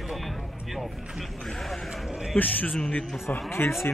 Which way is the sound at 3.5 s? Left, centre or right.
Left.